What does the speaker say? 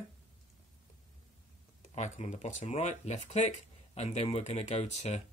Icon on the bottom right, left click, and then we're going to go to